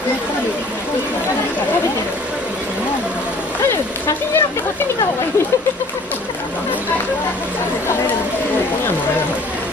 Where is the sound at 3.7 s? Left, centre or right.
Left.